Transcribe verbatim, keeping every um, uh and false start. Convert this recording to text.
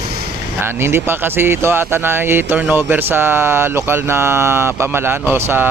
Yan, hindi pa kasi ito ata na i-turnover sa lokal na pamahalaan o sa